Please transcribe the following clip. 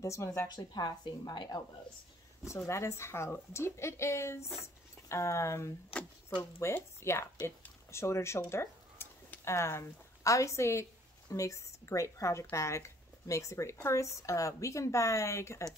This one is actually passing my elbows. So that is how deep it is. For width, yeah, it shoulder to shoulder. Obviously makes great project bag, makes a great purse, a weekend bag, a